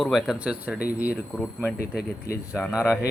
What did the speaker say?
वॅकन्सीजसाठी ही recruitment इथे घेतली जाणार आहे.